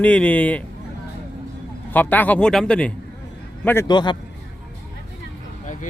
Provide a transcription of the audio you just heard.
นี่ขอบตาขอบหูดำตัวนี้ มาจากตัวครับ ไป